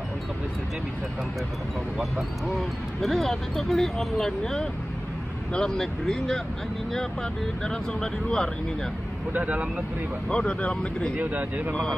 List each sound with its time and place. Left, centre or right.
3.0 s speech: centre
7.6 s speech: centre
9.3 s speech: right
10.3 s speech: centre
11.1 s speech: right